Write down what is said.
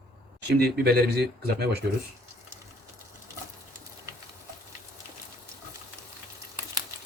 Şimdi biberlerimizi kızartmaya başlıyoruz.